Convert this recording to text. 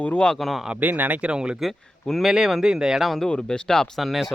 உருவாக்கணும் அப்படின்னு நினைக்கிறவங்களுக்கு உண்மையிலே வந்து இந்த இடம் வந்து ஒரு பெஸ்ட் ஆப்ஷன்னே.